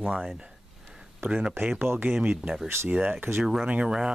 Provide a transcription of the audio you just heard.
Line. But in a paintball game, you'd never see that because you're running around.